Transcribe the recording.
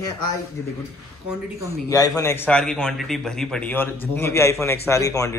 है। ये देखो क्वांटिटी कम नहीं है। ये आईफोन XR की क्वांटिटी भरी पड़ी है और जितनी भी आईफोन XR की क्वांटिटी।